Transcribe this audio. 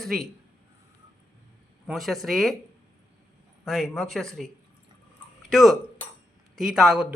శ్రీ, మోక్షశ్రీ, ఓయ్ మోక్షశ్రీ, ఇటు టీ తాగొద్దు.